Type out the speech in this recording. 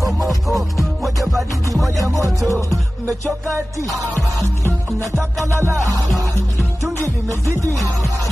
Moko moja baridi moja moto, mmechoka eti mnataka lala, tungi limezidi.